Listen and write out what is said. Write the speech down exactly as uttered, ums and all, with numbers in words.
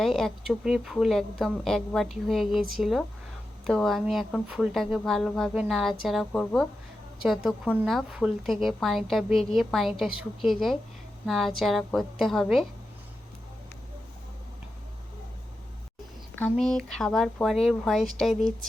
এক চুপড়ি ফুল একদম এক বাটি হয়ে গিয়েছিল। তো আমি এখন ফুলটাকে ভালোভাবে নাড়াচাড়া করব যতক্ষণ না ফুল থেকে পানিটা বেরিয়ে পানিটা শুকিয়ে যায়, নাড়াচাড়া করতে হবে। আমি খাবার পরে ভয়েসটাই দিচ্ছি।